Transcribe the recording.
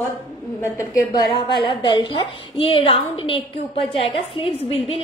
मतलब के बड़ा वाला बेल्ट है, ये राउंड नेक के ऊपर जाएगा। Sleeves will be